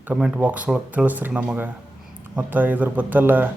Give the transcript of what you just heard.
Comment box ಒಳಗೆ ತಿಳಿಸ್ರಿ ನಮಗೆ. ಮತ್ತು ಇದ್ರ ಬದ್ದಲ.